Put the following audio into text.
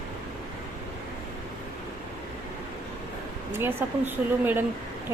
Gas आपण slow medium.